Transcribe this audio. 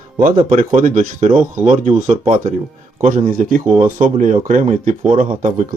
Влада переходить до чотирьох лордів-узурпаторів, кожен із яких уособлює окремий тип ворога та виклик.